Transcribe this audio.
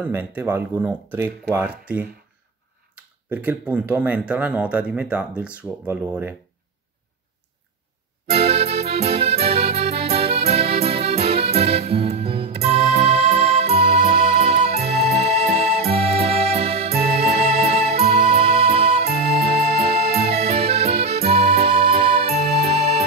Valgono 3 quarti, perché il punto aumenta la nota di metà del suo valore.